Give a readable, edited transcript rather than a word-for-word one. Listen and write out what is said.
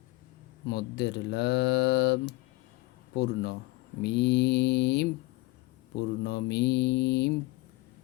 মধ্যের লাম পূর্ণ মিম, পূর্ণ মিম।